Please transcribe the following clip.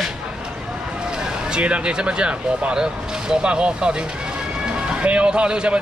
一个人加啥物食？500了，500块透抽，平湖透抽啥物？